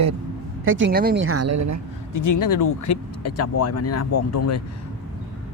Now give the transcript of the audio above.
แท้จริงแล้วไม่มีหาเลยเลยนะ จริงๆตั้งแต่ดูคลิปไอ้จ่าบอยมานี่นะบอกตรงเลย